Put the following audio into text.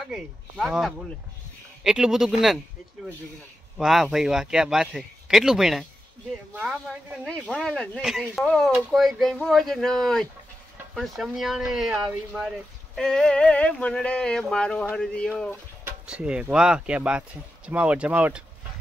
વાગતા ભૂલે. એટલું બધું જ્ઞાન? એટલું બધું જ્ઞાન. વાહ ભાઈ વાહ, ક્યાં બાત હે. કેટલું ભણ્યા? નહીં ભણેલા જ નહીં કઈ. ઓ કોઈ ગઈ મોજ નહીં, પણ સમિયાણે આવી મારે એ મનડે મારો હરદિયો છે. વાહ, ક્યાં બાત છે. જમાવટ જમાવટ.